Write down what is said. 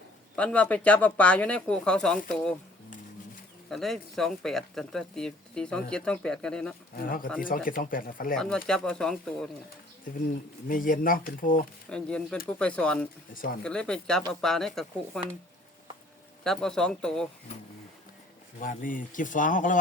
ฝันว่าไปจับเอาปลาอยู่ในคูเขาสองตัว ก็ได้28จันตัวตี27 28ก็ได้เนาะ เออเขาก็ตี27 28นะฝันแรก ฝันว่าจับเอาสองตัวนี่ จะเป็นเมเย็นเนาะเป็นผู้ แม่เย็นเป็นผู้ไปสอน ไปซ่อน ก็เลยไปจับเอาปลาในกระคุมัน จับเอาสองตัว วันนี้คลิปสองเขาก็เลย